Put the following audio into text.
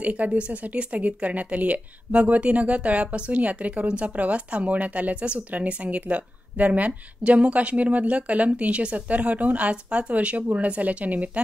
एका दिवसासाठी स्थगित करण्यात आली आहे. भगवतीनगर तळापासून यात्रेकरूंचा प्रवास थांबवण्यात आल्याचं सूत्रांनी सांगितलं. दरम्यान जम्मू काश्मीरमधलं कलम 370 हटवून आज 5 वर्ष पूर्ण झाल्याच्या निमित्तानं.